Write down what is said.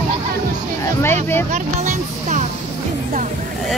Maybe. Gardaland Star. Звезда.